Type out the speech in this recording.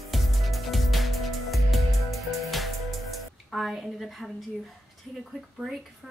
I ended up having to take a quick break.